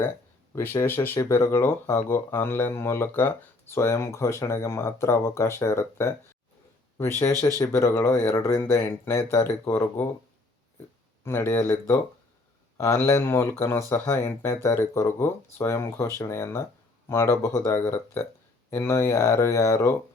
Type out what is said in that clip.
ವಿಶೇಷ ಶಿಬಿರಗಳು ಹಾಗೂ ಆನ್ಲೈನ್ ಮೂಲಕ ಸ್ವಯಂ ಘೋಷಣೆಗೆ ಮಾತ್ರ ಅವಕಾಶ ಇರುತ್ತೆ. ವಿಶೇಷ ಶಿಬಿರಗಳು 2ರಿಂದ 8ನೇ ತಾರೀಕುವರೆಗೂ ನಡೆಯಲಿದ್ದು, ಆನ್ಲೈನ್ ಮೂಲಕನೂ ಸಹ 8ನೇ ತಾರೀಕುವರೆಗೂ ಸ್ವಯಂ ಘೋಷಣೆಯನ್ನು ಮಾಡಬಹುದಾಗಿರುತ್ತೆ. ಇನ್ನು ಯಾರು ಯಾರು.